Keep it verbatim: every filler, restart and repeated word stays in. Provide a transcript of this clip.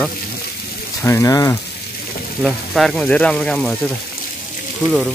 छैन। ल पार्कमा धेरै राम्रो काम भएछ त, फुलहरू।